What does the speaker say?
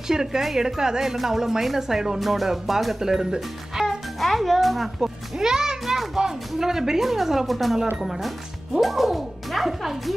வச்சிருக்க, எடுக்காத, இல்லைன்னா அவ்வளோ மைனஸ் ஆயிடும் உன்னோட பாகத்துல இருந்து. Hello. ஆ, போ. No, no, இதுல கொஞ்சம் பிரியாணி மசாலா போட்டா நல்லா இருக்கும் madam. Ooh, nice idea.